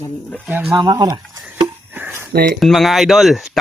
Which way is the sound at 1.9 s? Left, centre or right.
Right.